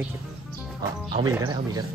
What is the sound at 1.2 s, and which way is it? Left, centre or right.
Speech, centre.